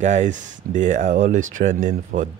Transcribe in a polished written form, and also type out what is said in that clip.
Guys, they are always trending for